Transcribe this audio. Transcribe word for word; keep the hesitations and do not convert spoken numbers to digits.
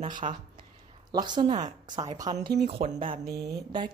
นะคะ ลักษณะสายพันธุ์ที่มีขนแบบนี้ได้